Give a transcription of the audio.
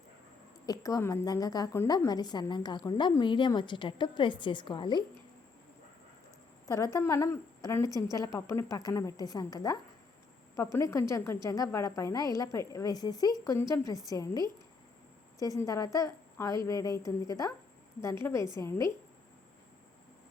ఎక్కువ మందంగా కాకుండా మరి సన్నం కాకుండా మీడియం వచ్చేటట్టు ప్రెస్ చేసుకోవాలి. తర్వాత మనం 2 చెంచాల పప్పుని పక్కన పెట్టేసాం కదా, పప్పుని కొంచెం కొంచెంగా వడపైన ఇలా వేసేసి కొంచెం ప్రెస్ చేయండి. చేసిన తర్వాత ఆయిల్ వేడవుతుంది కదా, దాంట్లో వేసేయండి.